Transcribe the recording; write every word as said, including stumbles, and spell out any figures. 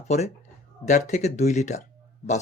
পরে দেড় থেকে দুই লিটার।